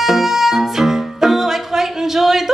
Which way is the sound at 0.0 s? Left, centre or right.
Centre.